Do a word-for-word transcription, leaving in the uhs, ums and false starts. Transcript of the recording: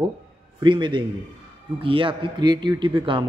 Free में देंगे, क्योंकि ये आपकी क्रिएटिविटी पे काम।